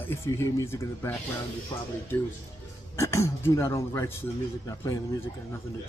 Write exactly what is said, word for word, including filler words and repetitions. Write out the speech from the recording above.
If you hear music in the background, you probably do. Do not own the rights to the music, not playing the music, and nothing to